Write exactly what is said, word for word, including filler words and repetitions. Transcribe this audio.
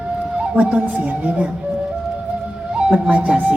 ว่าต้นเสียงนี้เนี่ย มันมาจากเสียง